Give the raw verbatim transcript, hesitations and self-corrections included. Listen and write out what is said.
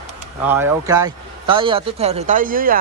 Rồi ok, tới uh, tiếp theo thì tới dưới.